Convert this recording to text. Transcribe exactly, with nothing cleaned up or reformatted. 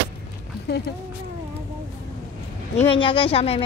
因为我要跟小妹。因为你要跟小妹妹。